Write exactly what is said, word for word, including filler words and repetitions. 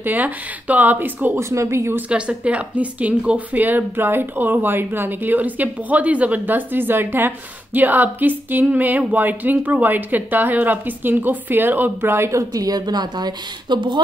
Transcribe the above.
हैं तो आप इसको उसमें भी यूज़ कर सकते हैं अपनी स्किन को फेयर, ब्राइट और वाइट बनाने के लिए। और इसके बहुत ही ज़बरदस्त रिजल्ट हैं। ये आपकी स्किन में वाइटनिंग प्रोवाइड करता है और आपकी स्किन को फेयर और ब्राइट और क्लियर बनाता है। तो बहुत।